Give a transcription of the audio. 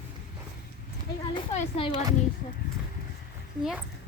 Ej, ale to jest najładniejsze. Nie?